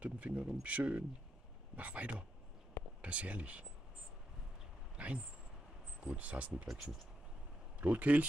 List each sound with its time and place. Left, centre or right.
0.0 s speech: right
4.9 s speech: right
6.7 s speech: centre
7.8 s speech: right